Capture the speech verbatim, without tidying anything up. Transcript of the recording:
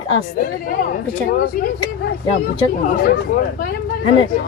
Astı? Bıçak. Ya bıçak mı? Hani.